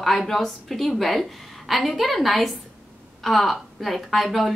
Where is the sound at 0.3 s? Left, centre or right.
Centre.